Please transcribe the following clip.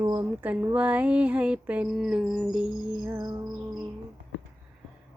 รวมกันไว้ให้เป็นหนึ่งเดียว